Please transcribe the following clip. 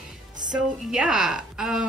So yeah,